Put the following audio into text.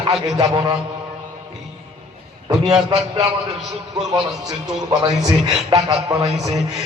আগে যাব না। দুনিয়া থাকতে আমাদের সুদখোর বানাইছে, চোর বানাইছে, ডাকাত বানাইছে।